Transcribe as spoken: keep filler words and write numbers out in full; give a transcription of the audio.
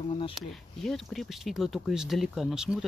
Мы нашли. Я эту крепость видела только издалека, но смотрит.